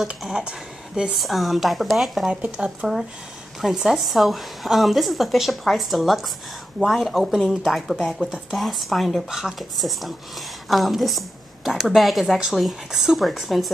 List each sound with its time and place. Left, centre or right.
0.2 s speech: centre
1.2 s a woman's voice: centre
2.5 s a woman's voice: centre